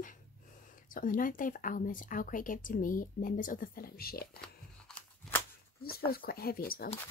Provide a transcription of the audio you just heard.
So on the 9th day of Almas, Owlcrate gave to me members of the Fellowship. This feels quite heavy as well.